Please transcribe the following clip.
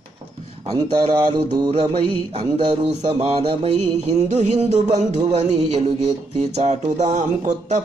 అంతరాలు దూరమై అందరూ సమానమై హిందూ హిందూ బంధువని ఎలుగెత్తి చాటుదాం. కొత్త.